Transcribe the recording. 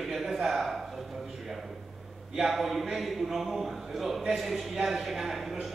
Γιατί δεν θα σας κρατήσω για αυτό. Οι απολυμμένοι του νομού μας, εδώ 4.000 είχαν ανακοινώσει.